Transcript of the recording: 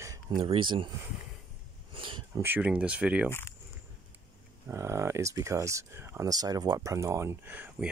And the reason I'm shooting this video is because on the side of Wat Phra Non, we